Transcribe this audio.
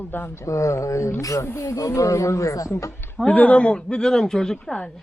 Oldu amca. Ha, iyi güzel. Gidiyor geliyor Allah ömür yanımıza. versin. Bir dönem çocuk. Bir tane.